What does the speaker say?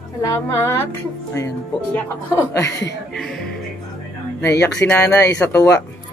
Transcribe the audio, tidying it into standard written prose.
Salamat. Ayan po. Iyak ako. Naiyak si nanay sa tuwa.